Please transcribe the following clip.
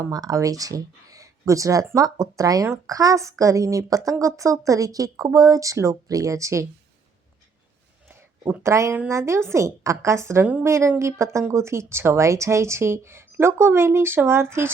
આવે છે. ગુજરાતમાં ઉત્તરાયણ ખાસ કરીને પતંગોત્સવ તરીકે ખૂબ જ લોકપ્રિય છે. ઉત્તરાયણના દિવસે આકાશ રંગબેરંગી પતંગોથી છવાઈ જાય છે. લોકો વહેલી સવારથી જ.